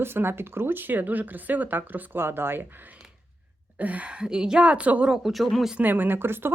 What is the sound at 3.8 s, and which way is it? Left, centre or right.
A woman's voice, right.